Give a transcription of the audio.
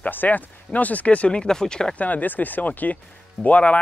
Tá certo? E não se esqueça, o link da FootCrack tá na descrição aqui. Bora lá!